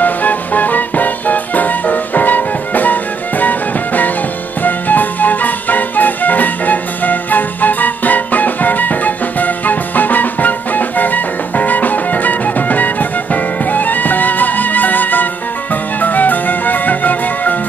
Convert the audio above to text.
(no speech)